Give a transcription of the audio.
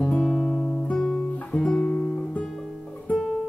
(no speech)